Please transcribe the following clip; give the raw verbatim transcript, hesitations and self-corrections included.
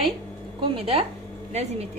الكم ده لازم.